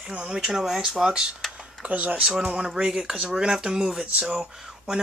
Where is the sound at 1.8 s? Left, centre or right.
Right.